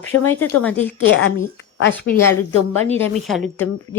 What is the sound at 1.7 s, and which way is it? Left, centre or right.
Speech, left.